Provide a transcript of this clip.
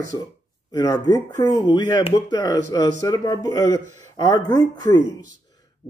Canceled. In our group cruise, we had booked our set up our group cruise.